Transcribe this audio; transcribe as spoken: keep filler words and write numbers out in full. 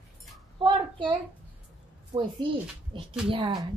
Porque, pues sí, es que ya.